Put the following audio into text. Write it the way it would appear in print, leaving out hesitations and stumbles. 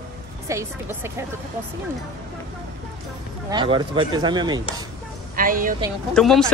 Se é isso que você quer, tu tá conseguindo. Né? Agora tu vai pesar minha mente. Aí eu tenho Então vamos.